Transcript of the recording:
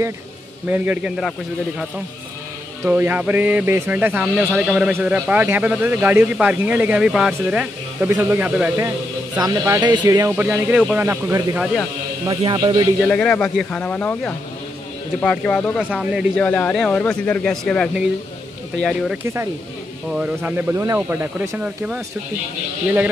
Gate, main gate के अंदर आपको चल के दिखाता हूँ। तो यहाँ पर ये बेसमेंट है, सामने सारे कमरे में चल रहा है पार्ट। यहाँ पे मतलब गाड़ियों की पार्किंग है, लेकिन अभी पार्ट चल रहा है तो अभी सब लोग यहाँ पे बैठे हैं। सामने पार्ट है, ये सीढ़ियाँ ऊपर जाने के लिए। ऊपर मैंने आपको घर दिखा दिया। बाकी यहाँ पर अभी डीजे लग रहा है, बाकी ये खाना वाना हो गया जो पार्ट के बाद होगा। सामने डीजे वाले आ रहे हैं और बस इधर गेस्ट के बैठने की तैयारी हो रखी है सारी। और वो सामने बलून है, ऊपर डेकोरेशन हो रखी है, बस छुट्टी। ये लग रहा है।